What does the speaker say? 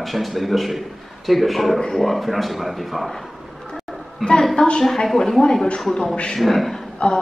Change the industry，这个是我非常喜欢的地方。但当时还给我另外一个触动是，